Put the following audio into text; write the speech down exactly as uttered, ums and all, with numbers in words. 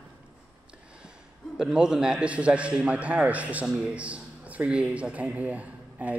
But more than that, this was actually my parish for some years. For three years I came here as